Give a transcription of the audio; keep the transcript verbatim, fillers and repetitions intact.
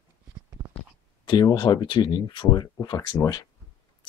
Det òg har betydning for oppveksten vår.